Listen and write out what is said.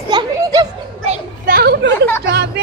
Stephanie just like fell from the strawberry.